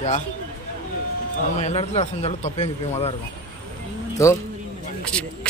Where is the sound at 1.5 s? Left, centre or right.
Left.